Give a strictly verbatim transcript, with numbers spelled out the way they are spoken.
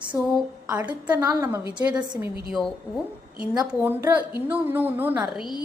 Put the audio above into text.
So அடுத்த நாள் நம்ம விஜயதசமி வீடியோவும் இந்த போன்ற இன்னும் இன்னும் இன்னும் நிறைய.